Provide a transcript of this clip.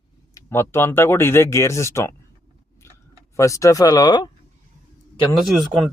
మొత్తం అంతా కూడా ఇదే gear system. First of all కింద చూసుకుంటే.